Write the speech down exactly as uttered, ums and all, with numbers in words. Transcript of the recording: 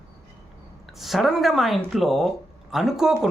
సడన్గా మా ఇంట్లో అనుకోకుండా.